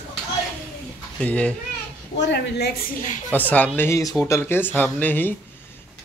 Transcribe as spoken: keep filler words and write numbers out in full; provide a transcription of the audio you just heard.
ये What a relaxing life. और सामने ही, इस होटल के सामने ही।